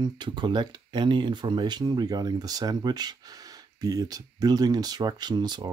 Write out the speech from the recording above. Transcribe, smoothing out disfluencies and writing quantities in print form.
To collect any information regarding the Sandvich, be it building instructions or